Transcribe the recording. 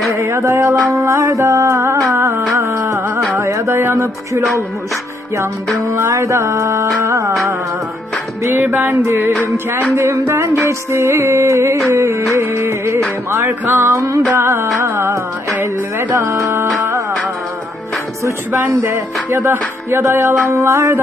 Ya da yalanlarda, ya da yanıp kül olmuş yangınlarda. Bir bendim kendimden geçtim, arkamda elveda. Suç bende ya da yalanlarda.